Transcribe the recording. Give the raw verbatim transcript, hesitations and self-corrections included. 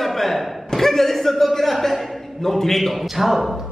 Quindi adesso toccherà a te. Non ti vedo. Ciao.